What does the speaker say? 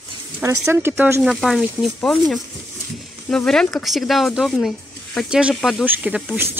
Расценки тоже на память не помню. Но вариант, как всегда, удобный. Под те же подушки, допустим.